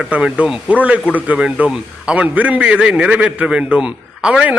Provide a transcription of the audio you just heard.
கட்ட வேண்டும், பொருளை கொடுக்க வேண்டும், அவன் விரும்பியதை நிறைவேற்ற வேண்டும், அவனை.